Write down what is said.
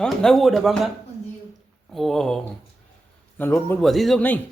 હા, નહીં હું ડબ્બામાં. ઓહો, ના લોટ બોટ વધી ગયો કે નહીં?